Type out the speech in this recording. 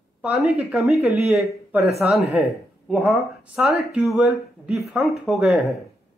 पानी की कमी के लिए परेशान हैं। वहां सारे ट्यूबवेल डिफंक्ट हो गए हैं।